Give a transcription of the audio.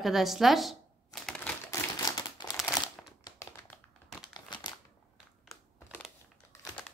Arkadaşlar.